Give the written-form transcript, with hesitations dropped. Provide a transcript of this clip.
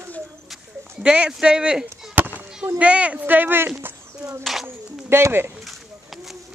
Dance, David. Dance, David. David.